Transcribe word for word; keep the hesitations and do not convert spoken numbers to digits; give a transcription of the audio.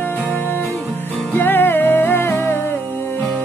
Yeah.